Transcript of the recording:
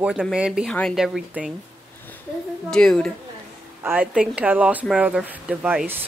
For the man behind everything. Dude, I think I lost my other device.